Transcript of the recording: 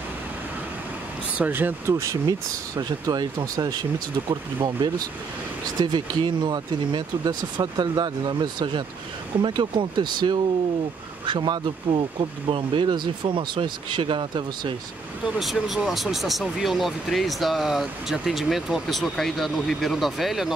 Sargento Schmitz, Sargento Ayrton César Schmitz, do Corpo de Bombeiros, esteve aqui no atendimento dessa fatalidade, não é mesmo, sargento? Como é que aconteceu o chamado por Corpo de Bombeiros, as informações que chegaram até vocês? Então, nós tivemos a solicitação via 193 de atendimento a uma pessoa caída no Ribeirão da Velha, na